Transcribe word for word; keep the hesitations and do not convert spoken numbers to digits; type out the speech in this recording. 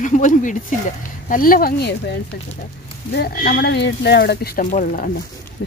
പോലും പിടിച്ചില്ല. നല്ല ഭംഗിയായി ഫേൺസൊക്കെ. ഇത് നമ്മുടെ വീട്ടിലെ അവിടെയൊക്കെ ഇഷ്ടം പോലുള്ള കണ്ടോ.